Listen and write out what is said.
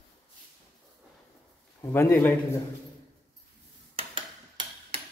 బంద్ చేయి లైట్లు.